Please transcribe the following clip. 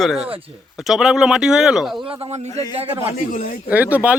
করে চপড়াগুলো মাটি হয়ে গেল। ওগুলা তো আমার নিজের জায়গার মাটি। এই তো বালি।